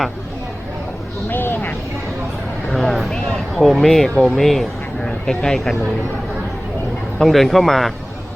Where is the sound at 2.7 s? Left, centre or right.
Centre.